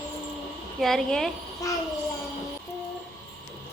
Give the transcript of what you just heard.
ಯಾರಿಗೆ?